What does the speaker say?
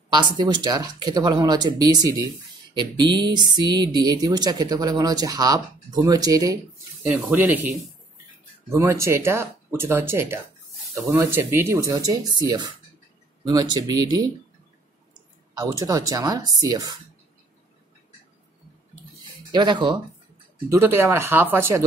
পাশের ত্রিভুজটার ক্ষেত্রফল ফর্মুলা হচ্ছে বিসিডি। এই বিসিডি এই ত্রিভুজটার ক্ষেত্রফলের ফর্মুলা হচ্ছে হাফ, ভূমি হচ্ছে এটাই, আমি ঘুরিয়ে লিখি, ভূমি হচ্ছে এটা, উচ্চতা হচ্ছে এটা। তো ভূমি হচ্ছে বিডি, উচ্চতা হচ্ছে সিএফ। ভূমি হচ্ছে বিডি আর উচ্চতা হচ্ছে আমার সিএফ। এবার দেখো দুটোতে আমার হাফ আছে।